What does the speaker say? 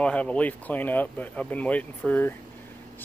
I have a leaf cleanup, but I've been waiting for